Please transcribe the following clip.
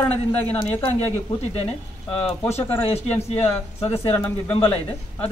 ಕಾರಣದಿಂದಾಗಿ ನಾನು ಏಕಾಂಗಿಯಾಗಿ ಕೂತಿದ್ದೇನೆ. ಪೋಷಕರ SDMCಯ ಸದಸ್ಯರ ನಮಗೆ ಬೆಂಬಲ ಇದೆ.